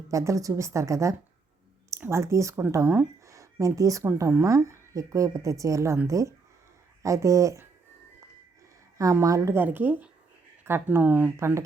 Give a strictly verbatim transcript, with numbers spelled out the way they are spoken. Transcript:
పెద్దలు చూపిస్తారు కదా, వాళ్ళు తీసుకుంటాము, మేము తీసుకుంటామమ్మా, ఎక్కువైపోతాయి చీరలు అంది. అయితే మా అల్లుడు గారికి కట్నం పండగ.